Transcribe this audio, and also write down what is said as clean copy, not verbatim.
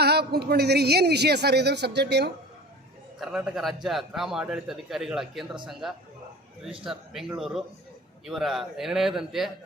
ಕುಂತ್ಕೊಂಡಿದ್ದೀರಿ. ಏನು ವಿಷಯ ಸರ್ ಇದ್ರ ಸಬ್ಜೆಕ್ಟ್ ಏನು? ಕರ್ನಾಟಕ ರಾಜ್ಯ ಗ್ರಾಮ ಆಡಳಿತ ಅಧಿಕಾರಿಗಳ ಕೇಂದ್ರ ಸಂಘ, ರಿಜಿಸ್ಟರ್, ಬೆಂಗಳೂರು ಇವರ ನಿರ್ಣಯದಂತೆ.